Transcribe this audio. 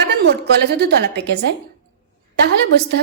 মোট করলে যদি দলা পেকে যায় তাহলে বুঝতে হবে।